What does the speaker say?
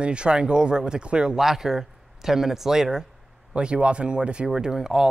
Then you try and go over it with a clear lacquer 10 minutes later, like you often would if you were doing all